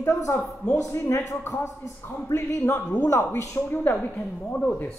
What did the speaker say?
In terms of mostly natural cause, it's completely not ruled out. We showed you that we can model this.